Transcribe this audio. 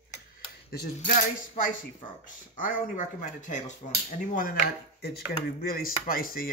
This is very spicy, folks. I only recommend a tablespoon. Any more than that, it's going to be really spicy.